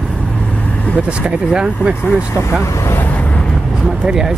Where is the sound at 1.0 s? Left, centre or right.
Centre.